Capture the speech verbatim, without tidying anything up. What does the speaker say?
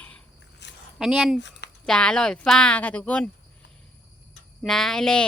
อันนี้อันจ่าลอยฟ้าค่ะทุกคน นะไอเล่